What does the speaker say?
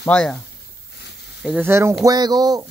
Vaya. Es de ser un juego.